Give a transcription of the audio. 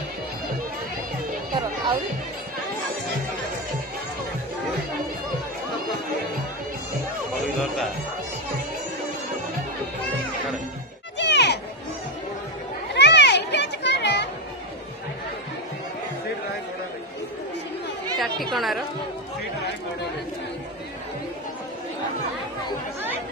ଚାଟିକଣାର।